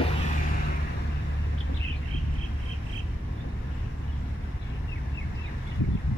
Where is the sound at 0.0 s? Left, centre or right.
Centre.